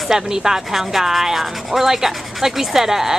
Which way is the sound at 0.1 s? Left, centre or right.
Centre.